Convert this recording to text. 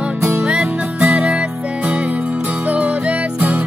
When the letter says the soldiers come.